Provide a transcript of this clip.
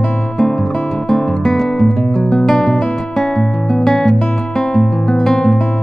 (no speech)